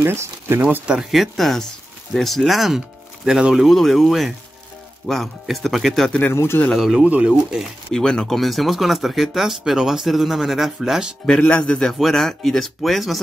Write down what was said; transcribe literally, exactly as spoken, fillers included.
Tenemos tarjetas de Slam de la W W E. Wow, este paquete va a tener mucho de la W W E. Y bueno, comencemos con las tarjetas, pero va a ser de una manera flash, verlas desde afuera y después más